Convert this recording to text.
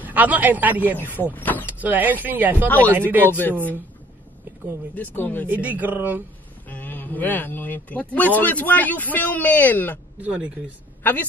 I've not entered here before, so that entering here, I felt like I needed to. This culvert. It did. Very annoying thing. Wait, why are you filming? This one, the Chris. Have you?